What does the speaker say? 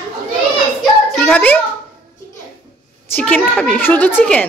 কি খাবি? চিকেন খাবি? শুধু চিকেন?